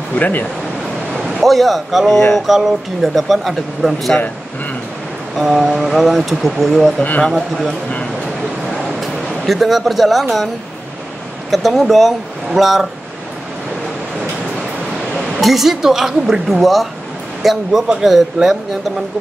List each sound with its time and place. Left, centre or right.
0.1 s speech: left
1.1 s speech: centre
5.4 s speech: centre
7.0 s speech: left
7.3 s speech: centre
9.5 s speech: centre
11.5 s speech: centre
15.4 s a woman's voice: centre